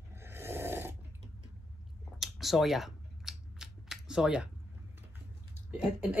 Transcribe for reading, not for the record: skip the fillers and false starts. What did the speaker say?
Soya. Soya. And